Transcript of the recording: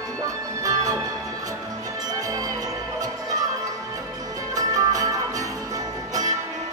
(no speech)